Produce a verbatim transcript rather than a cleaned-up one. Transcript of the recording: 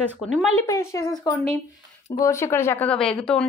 చేసుకుని మళ్ళీ పేస్ట్ చేసేసుకోండి. గోరుచిక్కుడు చక్కగా వేగుతూ.